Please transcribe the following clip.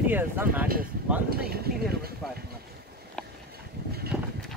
Interiors தான் matters. வந்து interior மட்டும் பாருங்களேன்.